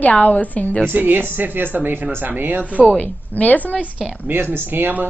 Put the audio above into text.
Legal, assim, deu tudo. Esse você fez também financiamento? Foi. Mesmo esquema. Mesmo esquema.